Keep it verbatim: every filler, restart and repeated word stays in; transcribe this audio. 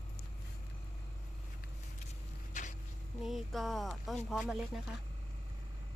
นี่ก็ต้นเพาะเมล็ดนะคะ